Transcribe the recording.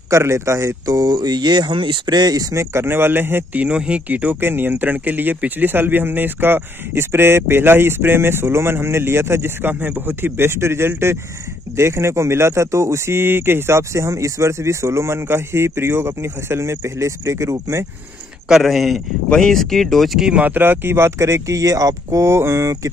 कर लेता है। तो ये हम स्प्रे इसमें करने वाले हैं तीनों ही कीटों के नियंत्रण के लिए। पिछले साल भी हमने इसका स्प्रे पहला ही स्प्रे में सोलोमन हमने लिया था, जिसका हमें बहुत ही बेस्ट रिजल्ट देखने को मिला था। तो उसी के हिसाब से हम इस वर्ष भी सोलोमन का ही प्रयोग अपनी फसल में पहले स्प्रे के रूप में कर रहे हैं। वहीं इसकी डोज की मात्रा की बात करें कि ये आपको